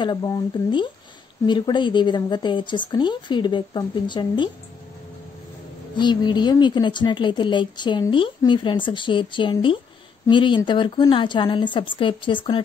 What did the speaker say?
చాలా బాగుంటుంది. మీరు కూడా ఇదే విధంగా తయారు చేసుకుని ఫీడ్బ్యాక్ పంపించండి. ఈ వీడియో మీకు నచ్చినట్లయితే లైక్ చేయండి, మీ ఫ్రెండ్స్కి షేర్ చేయండి. మీరు ఇంతవరకు నా ఛానల్ని సబ్స్క్రైబ్ చేసుకున్నట్లయితే.